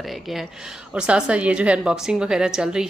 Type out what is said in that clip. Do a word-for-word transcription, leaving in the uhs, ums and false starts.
रह गया है। और साथ साथ ये जो है अनबॉक्सिंग वगैरह चल रही।